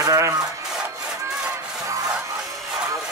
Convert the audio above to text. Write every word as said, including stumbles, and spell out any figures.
Jedem.